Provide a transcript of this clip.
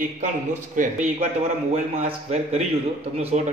91નો square. એકવાર તમારા મોબાઈલમાં આ સ્ક્વેર કરી જોજો, તમને 100%